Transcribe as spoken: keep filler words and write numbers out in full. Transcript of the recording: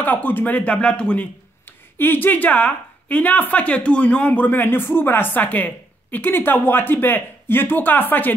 Ka ko jumɛn de dabila tuguni? I jija i n'a facɛ t'u ɲɔgɔn bolo min ni furu bara sa kɛ, i kini ta wagati bɛɛ i ye to k'a facɛ.